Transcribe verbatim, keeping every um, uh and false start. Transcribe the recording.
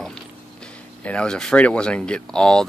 And I was afraid it wasn't gonna get all